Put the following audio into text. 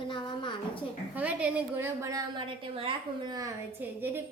બનાવવામાં આવે છે. હવે તેની ગોળીઓ બનાવવા માટે તેમાં રાખ ઉમેરવામાં આવે છે, જેથી.